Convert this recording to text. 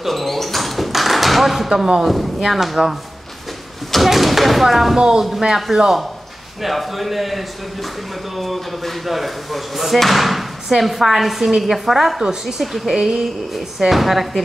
Το mold. Όχι το mold, για να δω. Ποια είναι η διαφορά mold με απλό; Ναι, αυτό είναι στο ίδιο στυλ με το 150 ακριβώς. Σε εμφάνιση είναι η διαφορά τους ή σε χαρακτηριστικά;